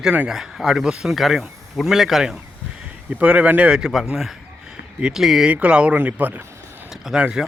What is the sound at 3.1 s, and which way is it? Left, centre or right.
Speech, right.